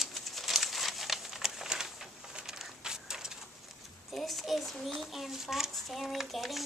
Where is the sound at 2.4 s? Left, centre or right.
Centre.